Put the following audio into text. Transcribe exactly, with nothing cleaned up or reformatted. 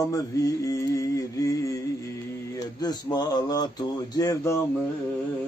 Mi viri dismala to cevdamı.